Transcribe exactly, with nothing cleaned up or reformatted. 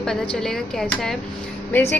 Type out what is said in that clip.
पता चलेगा कैसा है। मेरे से।